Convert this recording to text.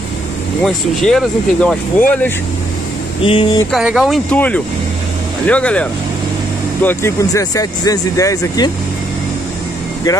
Algumas sujeiras, entendeu? Umas folhas. E carregar um entulho. Valeu, galera? Tô aqui com 17.210 aqui.